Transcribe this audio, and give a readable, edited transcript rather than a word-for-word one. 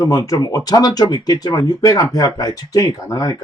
좀 오차는 좀 있겠지만 600A까지 측정이 가능하니까.